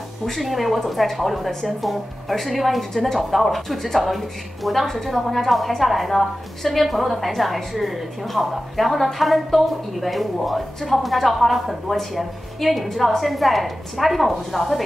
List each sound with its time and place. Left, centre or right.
0.3 s a woman's voice: centre